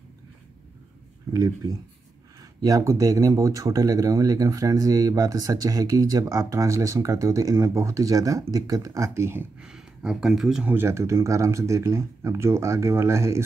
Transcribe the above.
लिपि। ये आपको देखने में बहुत छोटे लग रहे होंगे, लेकिन फ्रेंड्स ये बात सच है कि जब आप ट्रांसलेशन करते हो तो इनमें बहुत ही ज़्यादा दिक्कत आती है, आप कंफ्यूज हो जाते हो। तो इनका आराम से देख लें। अब जो आगे वाला है।